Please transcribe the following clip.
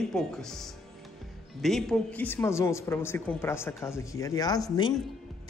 Poucas. Bem pouquíssimas onças para você comprar essa casa aqui. Aliás, nem